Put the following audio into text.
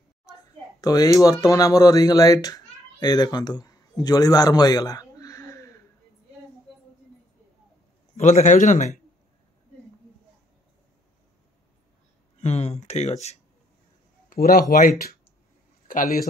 ତ ଏଇ ବର୍ତ୍ତମାନ ଆମର ରିଙ୍ଗ ଲାଇଟ୍ ଏଇ ଦେଖନ୍ତୁ ଜଳିବା ଆରମ୍ଭ ହେଇଗଲା। ଭଲ ଦେଖାଯାଉଛି ନା ନାଇଁ? ଠିକ୍ ଅଛି, ପୁରା ହ୍ୱାଇଟ୍। କାଲି।